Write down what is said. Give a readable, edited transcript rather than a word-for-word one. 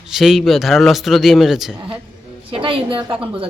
সেই ধারালো অস্ত্র দিয়ে মেরেছে? হ্যাঁ, সেটাই তখন বোঝা।